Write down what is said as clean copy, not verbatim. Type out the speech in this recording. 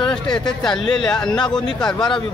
Trust येथे चाललेल्या अण्णा गोंदी कारभारा.